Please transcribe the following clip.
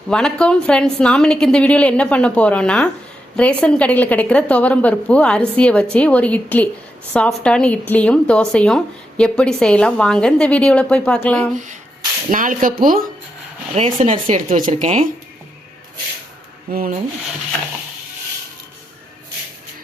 வணக்கம் ஃப்ரெண்ட்ஸ், நாம் இன்னைக்கு இந்த வீடியோவில் என்ன பண்ண போகிறோன்னா, ரேஷன் கடையில் கிடைக்கிற துவரம்பருப்பு அரிசியை வச்சு ஒரு இட்லி, சாஃப்டான இட்லியும் தோசையும் எப்படி செய்யலாம் வாங்க இந்த வீடியோவில் போய் பார்க்கலாம். 4 கப்பு ரேஷன் அரிசி எடுத்து வச்சுருக்கேன். 3.